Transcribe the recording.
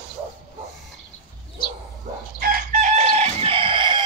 (no speech)